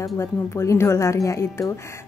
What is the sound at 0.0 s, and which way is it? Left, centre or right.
Speech, left.